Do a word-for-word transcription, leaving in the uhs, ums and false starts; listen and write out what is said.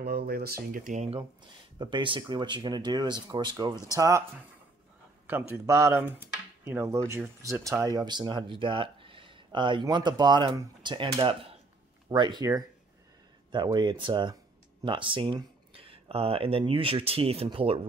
Low, Layla, so you can get the angle. But basically what you're gonna do is, of course, go over the top, come through the bottom, you know, load your zip tie. You obviously know how to do that. Uh, you want the bottom to end up right here. That way it's uh, not seen. Uh, and then use your teeth and pull it.